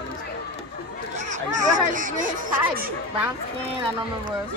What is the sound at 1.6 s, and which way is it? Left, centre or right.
Speech, right.